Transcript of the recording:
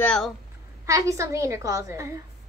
No. Have you something in your closet?